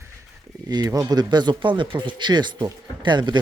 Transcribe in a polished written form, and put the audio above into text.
І воно буде без опалення, просто чисто. Тен буде.